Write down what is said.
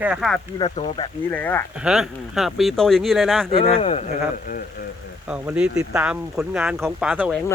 ค่5 ปีละโตแบบนี้เลยอ่ะ ฮะ5 ปีโตอย่างนี้เลยนะนี่นะนะครับ เออเออเออ วันนี้ติดตามผลงานของป๋าแสวง